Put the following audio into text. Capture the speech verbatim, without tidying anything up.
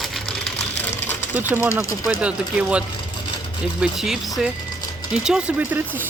Тут ще можна купити отакі от, якби чіпси. Нічого собі, тридцять.